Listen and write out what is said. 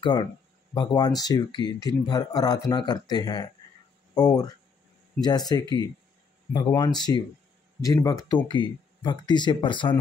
गण भगवान शिव की दिन भर आराधना करते हैं। और जैसे कि भगवान शिव जिन भक्तों की भक्ति से प्रसन्न।